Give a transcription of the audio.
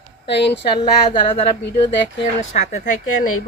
তো ইনশাল্লাহ যারা যারা ভিডিও দেখেন সাথে থাকেন। এই।